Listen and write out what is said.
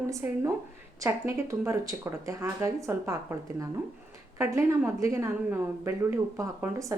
ಹುಣಸೆಹಣ್ಣು ಚಟ್ನಿಗೆ ತುಂಬ ರುಚಿ ಕೊಡುತ್ತೆ, ಹಾಗಾಗಿ ಸ್ವಲ್ಪ ಹಾಕ್ಕೊಳ್ತೀನಿ ನಾನು. ಕಡಲೆನ ಮೊದಲಿಗೆ ನಾನು ಬೆಳ್ಳುಳ್ಳಿ ಉಪ್ಪು ಹಾಕ್ಕೊಂಡು ಸ್ವಲ್ಪ.